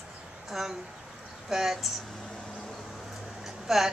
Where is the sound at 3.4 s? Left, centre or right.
Centre.